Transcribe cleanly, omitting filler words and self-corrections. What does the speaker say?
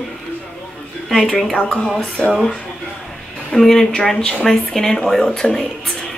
And I drink alcohol, so I'm gonna drench my skin in oil tonight.